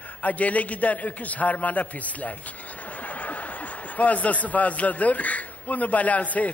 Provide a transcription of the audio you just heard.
Acele giden öküz harmana pisler. Fazlası fazladır. Bunu balanse.